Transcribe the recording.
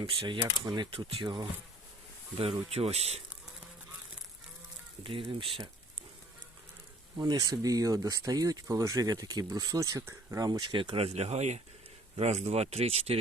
Як вони тут його беруть. Ось. Дивимося. Вони собі його достають. Положив я такий брусочок, рамочка якраз лягає. Раз, два, три, чотири.